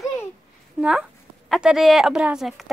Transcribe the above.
No, a tady je obrázek.